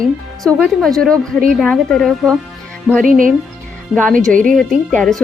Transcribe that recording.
સુરતથી મજૂરો ભરી ડાંગ તરફ ભરીને ગામે જઈ રહી હતી, ત્યારે.